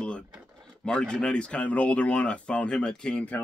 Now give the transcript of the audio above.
Marty Jannetty's kind of an older one. I found him at Kane County.